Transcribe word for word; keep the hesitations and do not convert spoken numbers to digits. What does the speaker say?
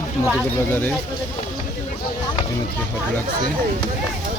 মধুপুর বাজারে এইমাত্র হাট লাগছে।